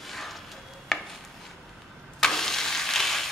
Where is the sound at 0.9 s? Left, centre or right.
Centre.